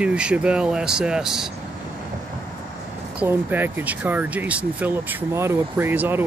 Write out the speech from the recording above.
Chevelle SS clone package car. Jason Phillips from Auto Appraise, Auto